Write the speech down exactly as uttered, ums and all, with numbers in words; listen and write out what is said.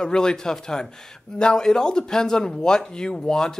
A really tough time. Now, it all depends on what you want.